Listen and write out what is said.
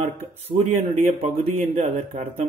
சூரியனுடைய பகுதி என்று அதற்கு அர்த்தம்.